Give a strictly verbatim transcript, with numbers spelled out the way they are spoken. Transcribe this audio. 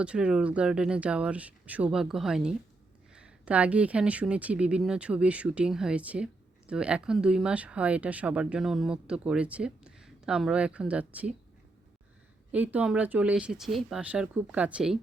বছরে রোজ গার্ডেনে যাওয়ার সৌভাগ্য হয়নি। তো আগে এখানে শুনেছি বিভিন্ন ছবির শুটিং হয়েছে। তো এখন দুই মাস হয় এটা সবার জন্য উন্মুক্ত করেছে, তো আমরাও এখন যাচ্ছি। এই তো আমরা চলে এসেছি বাসার খুব কাছেই।